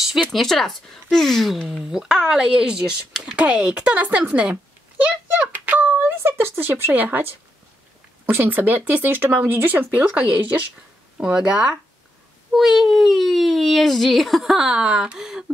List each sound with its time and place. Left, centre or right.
0.3 s speech: centre
5.5 s speech: right
12.5 s speech: centre